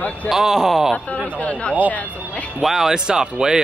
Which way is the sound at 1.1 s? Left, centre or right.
Left.